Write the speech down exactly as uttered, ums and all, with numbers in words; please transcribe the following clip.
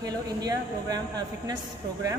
Khelo India program, uh, fitness program.